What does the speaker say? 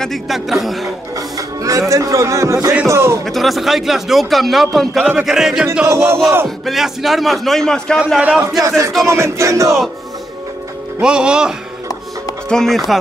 Tic tac traja. En el centro, no, no siento. Esto es raza high class, no cap, napalm, cada vez que reviento, wow. Pelea sin armas, no hay más que hablar, hostias, es como me entiendo. Wow. Esto es mi hija.